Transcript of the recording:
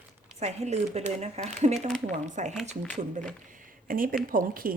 ใส่ให้ลืมไปเลยนะคะ ไม่ต้องห่วงใส่ให้ฉุนๆไปเลย อันนี้เป็นผงขิง